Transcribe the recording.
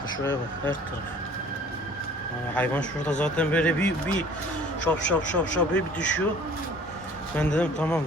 Şuraya bak, her taraf. Hayvan şurada zaten böyle bir şap şap şap şap bir düşüyor. Ben dedim tamam.